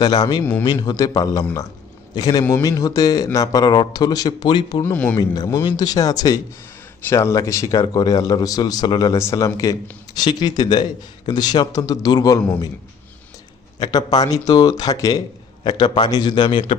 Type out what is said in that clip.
তাহলে আমি মুমিন হতে পারলাম না। এখানে মুমিন হতে না পারার অর্থ হলো সে পরিপূর্ণ মুমিন না। মুমিন তো সে আছেই, সে আল্লাহকে স্বীকার করে, আল্লাহ রসুল সাল্লাল্লাহু আলাইহি সাল্লামকে স্বীকৃতি দেয়, কিন্তু সে অত্যন্ত দুর্বল মুমিন। একটা পানি তো থাকে, একটা পানি যদি আমি একটা